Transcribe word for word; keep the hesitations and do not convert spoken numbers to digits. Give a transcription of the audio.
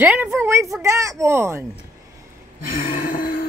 Jennifer, we forgot one.